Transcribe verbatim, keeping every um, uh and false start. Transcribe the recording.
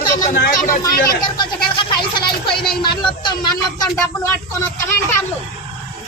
మా దగ్గరకు వచ్చేటప్పటికి పైసలు అయిపోయినాయి, మళ్ళీ వస్తాం మళ్ళీ వస్తాం, డబ్బులు పట్టుకొని వస్తాం అంటారు.